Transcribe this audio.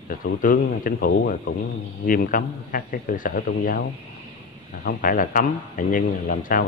Thủ tướng Chính phủ cũng nghiêm cấm các cái cơ sở tôn giáo, không phải là cấm nhưng làm sao.